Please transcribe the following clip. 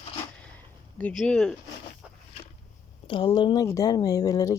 Gücü dallarına gider, meyvelere.